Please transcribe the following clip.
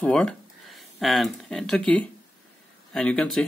Word and enter key, and you can see.